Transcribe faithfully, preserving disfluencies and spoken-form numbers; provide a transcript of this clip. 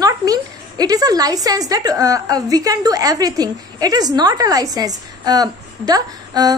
Not mean it is a license that uh, uh, we can do everything. It is not a license. Uh, the uh,